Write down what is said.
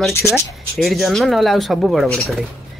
ଛୁଆ ଏଇଠି ଜନ୍ମ, ନହେଲେ ଆଉ ସବୁ ବଡ଼ ବଡ଼ ଚଢ଼େଇ।